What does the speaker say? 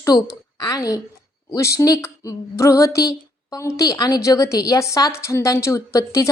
अनुष्टुप आणि उष्णिक, बृहती, पंक्ती आणि जगती या 7 छंदांची उत्पत्ती.